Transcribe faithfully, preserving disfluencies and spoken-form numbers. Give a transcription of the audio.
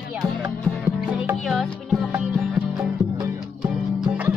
Iya. Saiki yo sepine wong.